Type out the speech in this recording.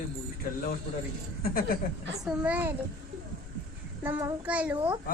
ಇಷ್ಟೆಲ್ಲ ಹೊಸ್ಬಿಡೋರಿಗೆ. ಸುಮ್ಮನೆ ನಮ್ಮ ಅಂಕಲು.